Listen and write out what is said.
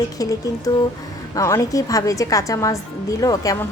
খেলে কিন্তু অনেকেই ভাবে যে কাঁচা মাছ দিল কেমন।